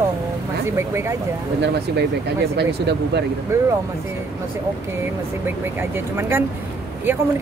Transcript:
Masih baik-baik aja. Benar masih baik-baik aja, bukannya sudah bubar gitu? Belum, masih oke, masih baik-baik aja. Cuman kan ya komunikasi.